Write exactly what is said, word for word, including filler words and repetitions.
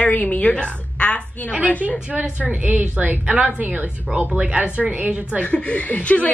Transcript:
Me. You're Yeah. just asking a question. And I think too, at a certain age, like, I'm not saying you're like super old, but like at a certain age, it's like She's like.